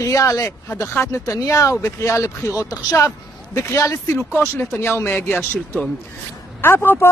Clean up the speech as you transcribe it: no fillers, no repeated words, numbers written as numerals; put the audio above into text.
בקריאה להדחת נתניהו, בקריאה לבחירות עכשיו, בקריאה לסילוקו של נתניהו מהגה השלטון. אפרופו.